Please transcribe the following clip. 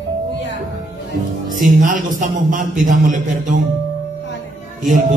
Si en algo estamos mal, pidámosle perdón. Y Él